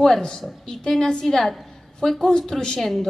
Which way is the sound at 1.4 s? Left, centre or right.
Centre.